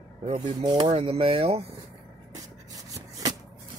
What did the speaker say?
There'll be more in the mail.